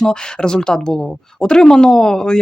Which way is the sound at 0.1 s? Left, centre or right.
Centre.